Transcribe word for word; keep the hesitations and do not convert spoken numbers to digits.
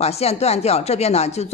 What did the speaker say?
把线断掉，这边呢就做。